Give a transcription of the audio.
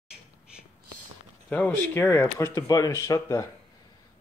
That was scary. I pushed the button and shut the.